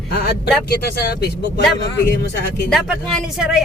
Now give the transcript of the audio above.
Add friend kita sa Facebook para mabigay mo sa akin. Dapat nga ni sir ay.